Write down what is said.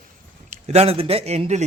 ഇതാണ് ഇതിന്റെ എൻഡ്.